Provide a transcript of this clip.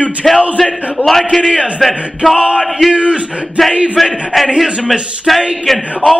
Tells it like it is that God used David and his mistake and all.